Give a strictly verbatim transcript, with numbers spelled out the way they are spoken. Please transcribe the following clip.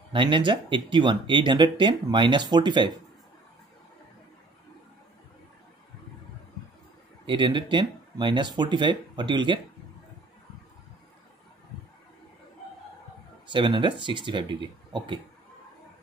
nine nine ja eighty-one, eight hundred ten minus forty-five. eight hundred ten minus forty-five, what you will get? seven hundred sixty-five degree. Okay.